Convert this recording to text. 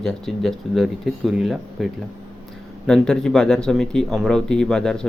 जास्तीत जास्त दर इथे तुरीला भेटला. नंतरची बाजार समिती अमरावती ही बाजार.